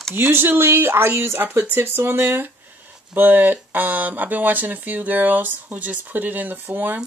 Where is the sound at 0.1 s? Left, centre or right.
Right.